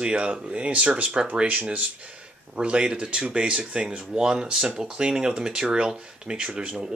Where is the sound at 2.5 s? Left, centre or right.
Right.